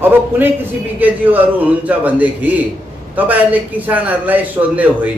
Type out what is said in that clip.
अब कुनै कृषि विज्ञज्यूहरू हुनुहुन्छ भनेदेखि तपाईहरुले किसानहरूलाई सोध्ने होइन।